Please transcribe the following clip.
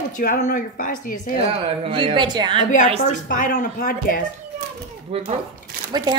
With you, I don't know. You're feisty as hell. You betcha I'm It'll be our feisty. first fight on a podcast. What the hell?